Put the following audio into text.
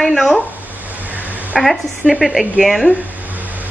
I know I had to snip it again.